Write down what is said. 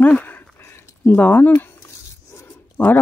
Đó. Mình bỏ nó. Bỏ.